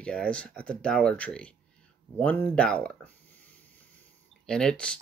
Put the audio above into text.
Guys, at the Dollar Tree. $1. And it's